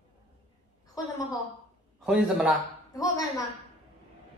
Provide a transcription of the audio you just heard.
吼什么吼？吼你怎么了？你吼我干什么？